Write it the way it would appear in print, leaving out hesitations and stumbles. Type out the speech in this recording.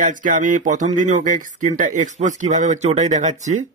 আজকে আমি প্রথম দিনই ওকে স্কিনটা এক্সপোজ কিভাবে হচ্ছে ওটাই দেখাচ্ছি।